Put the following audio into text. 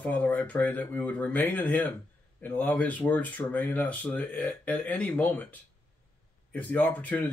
Father, I pray that we would remain in him and allow his words to remain in us so that at any moment, if the opportunity